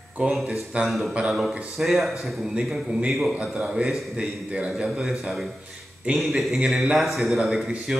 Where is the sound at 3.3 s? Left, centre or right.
Centre.